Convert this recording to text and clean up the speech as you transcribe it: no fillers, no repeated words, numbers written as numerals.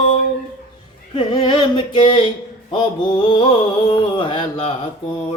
প্রেমকে অবহেলা।